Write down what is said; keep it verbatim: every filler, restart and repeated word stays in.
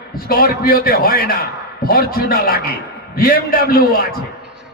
স্করপিওতে হয় না, ফরচুনা লাগে, বিএমডাব্লিউ আছে।